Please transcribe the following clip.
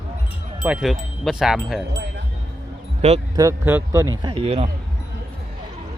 ควายเถิกเบิดสามแท้ เถิกเถิกเถิกตัวนี้ใครอยู่เนาะ